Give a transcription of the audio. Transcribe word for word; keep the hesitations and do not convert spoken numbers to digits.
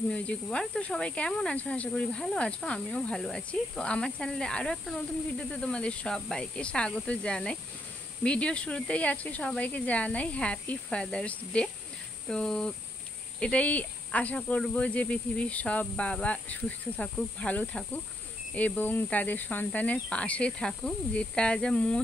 Music world. তো সবাই কেমন আছো? আশা করি ভালো আছো, আমিও ভালো আছি। তো আমার চ্যানেলে আরও একটা নতুন ভিডিওতে তোমাদের সবাইকে স্বাগত জানাই। ভিডিও শুরুতেই আজকে সবাইকে জানাই happy father's day. তো এটাই আশা করব যে পৃথিবীর সব বাবা সুস্থ থাকুক, ভালো থাকুক এবং তাদের সন্তানের পাশে থাকুক, যেটা যা।